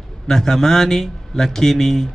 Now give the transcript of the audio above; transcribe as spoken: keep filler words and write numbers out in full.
Na thamani, lakini.